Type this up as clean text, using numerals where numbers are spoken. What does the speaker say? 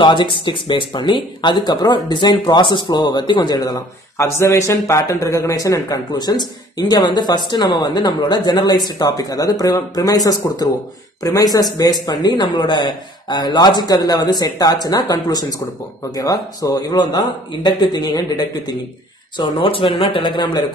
Logistics base பண்ணி அதுக்கப்புறம் design process ஃப்ளோவை பத்தி கொஞ்சம் எழுதலாம். Observation, pattern recognition and conclusions. இங்க வந்து ஃபர்ஸ்ட் நம்ம வந்து நம்மளோட ஜெனரலைஸ்டு டாபிக், அதாவது ப்ரிமைசஸ் கொடுத்துருவோம். ப்ரிமைசஸ் பேஸ் பண்ணி நம்மளோட லாஜிக் அதுல வந்து செட் ஆச்சுன்னா கன்க்ளூஷன்ஸ் கொடுப்போம். ஓகேவா? ஸோ இவ்வளோ தான் inductive thinking and deductive thinking. So notes வேணும்னா டெலிகிராம்ல இருக்கும்.